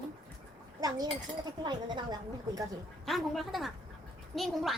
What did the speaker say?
왜 언니는 지금도 대충만 있는데 난 왜 안 공부하고 이거지? 난 공부를 하잖아. 닌 공부를 안.